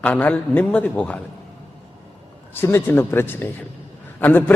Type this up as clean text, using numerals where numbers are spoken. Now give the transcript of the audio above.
ஆனால் நிம்மதி போகாது. சின்ன சின்ன பிரச்சனைகள், அந்த.